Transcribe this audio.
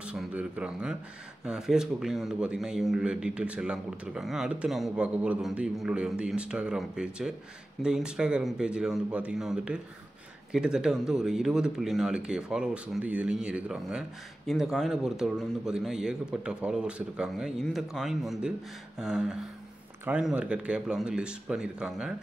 வந்து இருக்கிறாங்க. ஃபேஸ்புக்லேயும் வந்து பார்த்திங்கன்னா இவங்களுடைய டீட்டெயில்ஸ் எல்லாம் கொடுத்துருக்காங்க. அடுத்து நாம் பார்க்க போகிறது வந்து இவங்களுடைய வந்து இன்ஸ்டாகிராம் பேஜ். இந்த இன்ஸ்டாகிராம் பேஜில் வந்து பார்த்திங்கன்னா வந்துட்டு கிட்டத்தட்ட வந்து ஒரு 20.4K followers வந்து இதுலேயும் இருக்கிறாங்க. இந்த காயினை பொறுத்தவரை வந்து பார்த்திங்கன்னா ஏகப்பட்ட ஃபாலோவர்ஸ் இருக்காங்க. இந்த காயின் வந்து காயின் மார்க்கெட் கேப்பில் வந்து லிஸ்ட் பண்ணியிருக்காங்க.